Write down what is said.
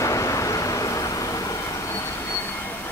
(no speech)